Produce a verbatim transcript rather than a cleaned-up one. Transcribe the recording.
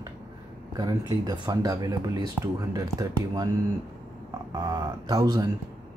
Currently the fund available is two hundred thirty-one thousand.